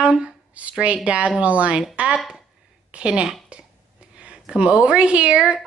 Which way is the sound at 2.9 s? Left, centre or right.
Centre.